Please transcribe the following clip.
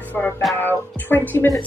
For about 20 minutes.